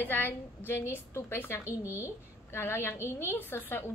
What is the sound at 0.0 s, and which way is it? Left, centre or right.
A woman's voice, left.